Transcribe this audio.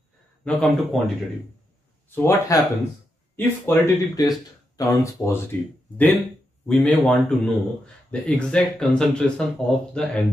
Now come to quantitative. So what happens if qualitative test turns positive? Then we may want to know the exact concentration of the